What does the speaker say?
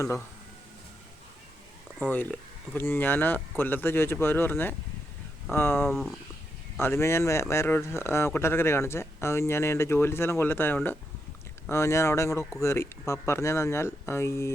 ഉണ്ടോ ഓയിൽ? അപ്പം ഞാൻ കൊല്ലത്ത് ചോദിച്ചപ്പോൾ അവർ പറഞ്ഞത്, ആദ്യമേ ഞാൻ വേറൊരു കൊട്ടാരക്കര കാണിച്ചത്. അത് ഞാൻ എന്റെ ജോലി സ്ഥലം കൊല്ലത്തായതുകൊണ്ട് ഞാൻ അവിടെ അങ്ങോട്ട് കയറി. അപ്പം പറഞ്ഞതെന്ന് പറഞ്ഞാൽ ഈ.